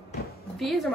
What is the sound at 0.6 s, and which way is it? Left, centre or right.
Speech, centre.